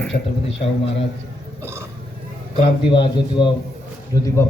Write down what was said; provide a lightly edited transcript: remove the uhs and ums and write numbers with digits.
Chhatrapati Shahu Maharaj, क्रांतिबा Jyotiba.